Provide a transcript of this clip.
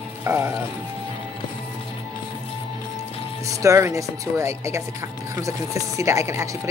stirring this into I guess it becomes a consistency that I can actually put